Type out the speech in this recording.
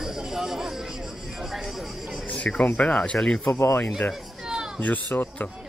Si comprerà, c'è l'info point giù sotto.